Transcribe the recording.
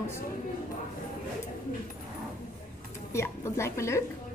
Ja, dat lijkt me leuk.